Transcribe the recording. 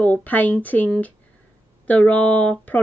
For painting, there are